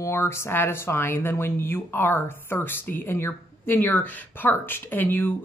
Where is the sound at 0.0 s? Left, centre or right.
Left.